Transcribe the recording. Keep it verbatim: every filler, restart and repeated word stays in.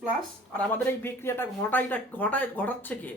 Plus. আর আমাদের এই বিক্রিয়াটা ঘটাইটা ঘটায় ঘটাচ্ছে কে?